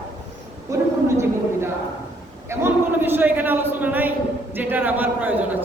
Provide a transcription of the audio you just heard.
পরিপূর্ণ জীবন বিধান। এমন কোন বিষয় এখানে আলোচনা নাই যেটার আমার প্রয়োজন আছে।